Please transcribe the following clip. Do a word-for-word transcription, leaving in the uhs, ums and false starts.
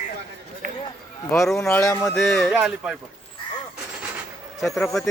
भर उन्हाळ्यामध्ये आली पाईप. छत्रपती.